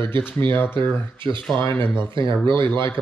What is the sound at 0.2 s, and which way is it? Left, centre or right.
Speech, left.